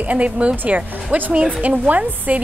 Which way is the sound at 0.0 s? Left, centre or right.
Right.